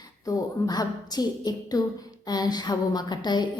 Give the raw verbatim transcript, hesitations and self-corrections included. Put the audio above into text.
তো ভাবছি একটু সাবু মাখাটাই।